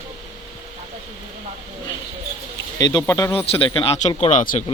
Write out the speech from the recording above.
এই দোপাট্টার হচ্ছে দেখেন আঁচল করা আছে এগুলো।